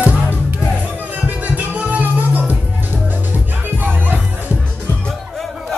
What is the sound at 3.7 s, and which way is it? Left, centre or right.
Music, right.